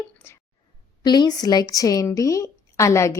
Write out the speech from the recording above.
Please like చేయండి. అలాగే.